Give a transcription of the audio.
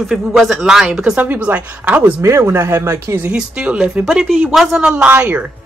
If we wasn't lying, because some people's like, I was married when I had my kids and he still left me. But if he wasn't a liar,